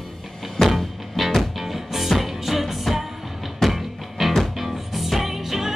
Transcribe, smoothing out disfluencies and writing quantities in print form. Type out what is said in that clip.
Stranger time, stranger.